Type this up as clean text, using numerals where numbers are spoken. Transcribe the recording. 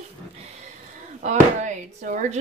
Alright, so we're just